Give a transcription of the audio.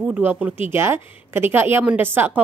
2023 ketika ia mendesak.